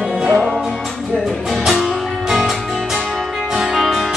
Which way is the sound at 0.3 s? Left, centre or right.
Centre.